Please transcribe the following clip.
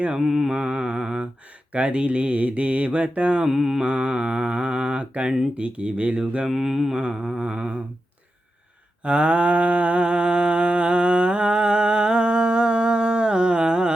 అమ్మా, కదిలే దేవత అమ్మా, కంటికి వెలుగమ్మా. ఆ.